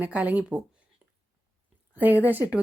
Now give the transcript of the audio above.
കലങ്ങിപ്പോവും. അത് ഏകദേശം ഇട്ട്.